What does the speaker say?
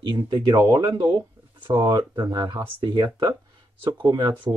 Integralen då för den här hastigheten så kommer jag att få